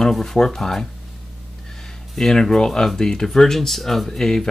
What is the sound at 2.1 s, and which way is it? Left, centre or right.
Speech, centre.